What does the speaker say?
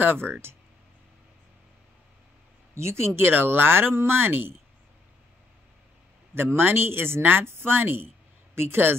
Covered. You can get a lot of money. The money is not funny because